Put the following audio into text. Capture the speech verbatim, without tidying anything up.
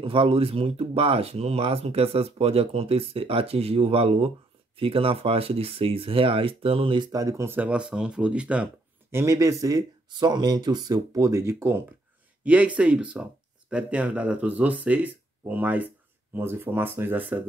Valores muito baixos. No máximo que essas podem acontecer, atingir o valor, fica na faixa de seis reais, estando no estado de conservação flor de estampa. M B C, somente o seu poder de compra. E é isso aí, pessoal. Espero ter ajudado a todos vocês com mais umas informações dessa.